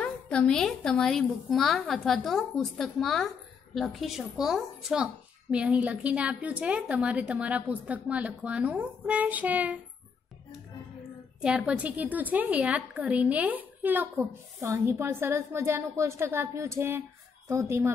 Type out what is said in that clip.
તમે તમારી બુકમાં અથવા તો પુસ્તકમાં લખી શકો છો. મેં અહીં લખીને આપ્યું છે, તમારે તમારા પુસ્તકમાં લખવાનું રહેશે. ત્યાર પછી કીધું છે યાદ કરીને લખો. તો અહીં પણ સરસ મજાનું કોષ્ટક આપ્યું છે, તો તેમાં